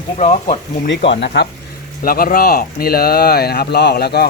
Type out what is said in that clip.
ปุ๊บเราก็กดมุมนี้ก่อนนะครับ เราก็ลอกนี่เลยนะครับ ลอกแล้วก็